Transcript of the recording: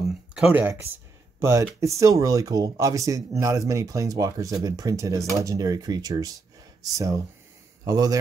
Codex, but it's still really cool. Obviously, not as many Planeswalkers have been printed as legendary creatures. So, although they